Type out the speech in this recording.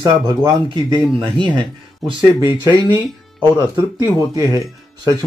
भगवान की देन नहीं है, उससे बेचैनी और अतृप्ति होती है। सच।